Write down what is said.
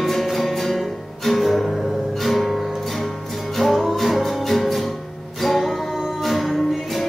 โอ้ ตอนนี้